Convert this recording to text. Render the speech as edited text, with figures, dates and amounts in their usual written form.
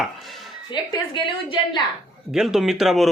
एकटेच गेले उज्जैनला. गेलतो मित्राबरोबर.